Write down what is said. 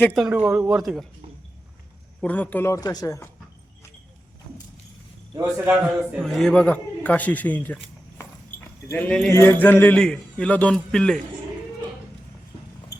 एक तंगडी वरती कर, पूर्ण तोलावरती अशा आहे. व्यवस्थित दाखवा, व्यवस्थित. हे बघा काशी शेळींच्या. जनलेली. ही एक जनलेली आहे, हिला दोन पिल्ले.